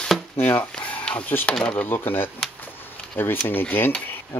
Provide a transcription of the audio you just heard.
Now, I've just been over looking at everything again, and